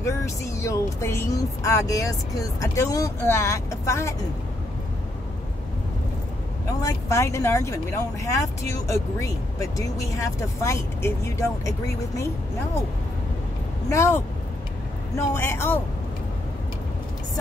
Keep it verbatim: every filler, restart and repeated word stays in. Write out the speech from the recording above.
Controversial things, I guess, 'cause I don't like fighting. I don't like fighting and arguing. We don't have to agree, but do we have to fight if you don't agree with me? No. No. No at all.